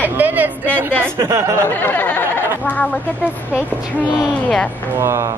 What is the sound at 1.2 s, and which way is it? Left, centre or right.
Speech, right.